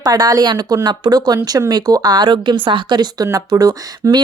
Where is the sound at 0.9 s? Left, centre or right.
Right.